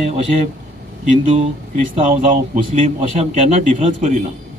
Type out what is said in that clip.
अशें हिंदू, क्रिस्तांव जावं मुस्लीम अशें आमी केन्ना डिफरन्स करिना.